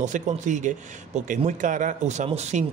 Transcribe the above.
No se consigue porque es muy cara, usamos